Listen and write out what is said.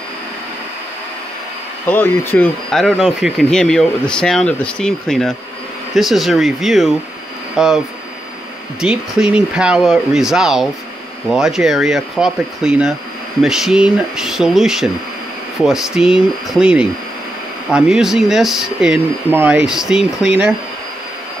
Hello YouTube, I don't know if you can hear me over the sound of the steam cleaner. This is a review of Deep Cleaning Power Resolve Large Area Carpet Cleaner Machine Solution for steam cleaning. I'm using this in my steam cleaner.